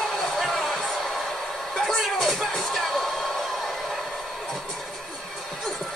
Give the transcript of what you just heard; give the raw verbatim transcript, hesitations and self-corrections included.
Primo backstabber.